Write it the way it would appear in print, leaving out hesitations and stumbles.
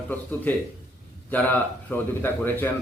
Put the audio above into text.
প্রস্তুতে যারা সহযোগিতা করেছেন।